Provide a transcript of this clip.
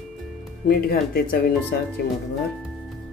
मीठ घालते चवीनुसार चिमूटभर.